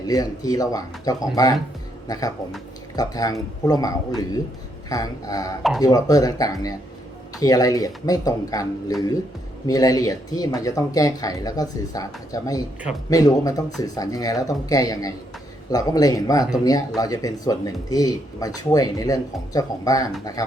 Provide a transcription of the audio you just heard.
เรื่องที่ระหว่างเจ้าของบ้านนะครับผมกับทางผู้รับเหมาหรือทางdeveloper ต่างๆเนี่ยเคลียร์รายละเอียดไม่ตรงกัน หรือมีรายละเอียดที่มันจะต้องแก้ไขแล้วก็สื่อสารอาจจะไม่ ครับ ไม่รู้ว่ามันต้องสื่อสารยังไงแล้วต้องแก้ยังไง เราก็เลยเห็นว่าตรงเนี้ยเราจะเป็นส่วนหนึ่งที่มาช่วยในเรื่องของเจ้าของบ้านนะครับ